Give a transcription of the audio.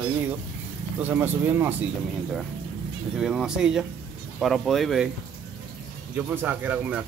Nido. Entonces me subí en una silla, mi gente. Me subí en una silla para poder ver. Yo pensaba que era como.